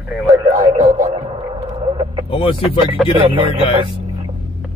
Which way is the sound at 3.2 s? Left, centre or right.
Right.